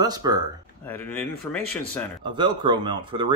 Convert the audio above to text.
Bus bar. I added an information center, a Velcro mount for the